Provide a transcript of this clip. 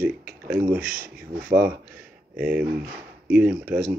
English, he could go far. Even in prison.